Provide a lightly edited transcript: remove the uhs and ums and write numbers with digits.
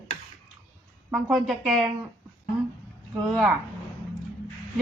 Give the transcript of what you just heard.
บางคนจะแกง เกลือ